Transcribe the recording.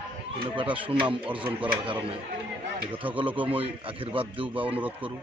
তেনেকুৱা এটা সুনাম অৰ্জন কৰাৰ কাৰণে তেখেতসকলকো মই আশীৰ্বাদ দিওঁ বা অনুৰোধ কৰোঁ।